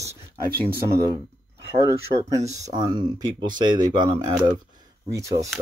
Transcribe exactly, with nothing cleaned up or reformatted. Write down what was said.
I've seen some of the harder short prints on people say they got them out of retail stuff.